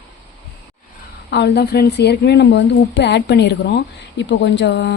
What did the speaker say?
அவ்வளோதான் ஃப்ரெண்ட்ஸ். ஏற்கனவே நம்ம வந்து உப்பு ஆட் பண்ணியிருக்கிறோம். இப்போ கொஞ்சம்.